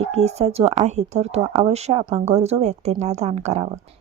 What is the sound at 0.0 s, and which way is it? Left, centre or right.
Speech, right.